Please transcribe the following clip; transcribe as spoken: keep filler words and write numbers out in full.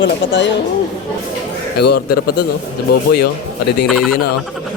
Wala pa tayo. Nag-order pa dun, oh. Sa Boboy, oh. Ready ready na, oh.